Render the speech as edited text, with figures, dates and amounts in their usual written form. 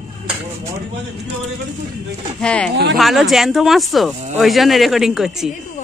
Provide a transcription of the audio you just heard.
হ্যাঁ, ভালো জ্যান্ত মাছ তো, ওই জন্য রেকর্ডিং করছি।